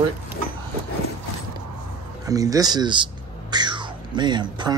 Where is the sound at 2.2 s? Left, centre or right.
Centre.